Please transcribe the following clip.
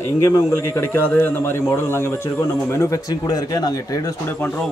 எங்கேயுமே உங்களுக்கு கிடைக்காத அந்த மாதிரி மாடல் நாங்கள் வச்சிருக்கோம். நம்ம மேனுஃபேக்சரிங் கூட இருக்கு, நாங்கள் ட்ரேடர்ஸ் கூட பண்ணுறோம்.